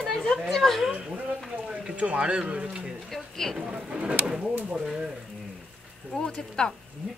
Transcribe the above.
날 잡지 마. 이렇게 좀 아래로 이렇게. 여기. 오, 됐다.